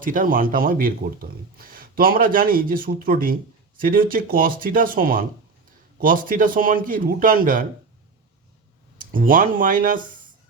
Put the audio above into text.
থিটার মানটা আমায় বের করতে হবে। তো আমরা জানি যে সূত্রটি, সেটি হচ্ছে কস থিটা সমান কি? Root under one minus.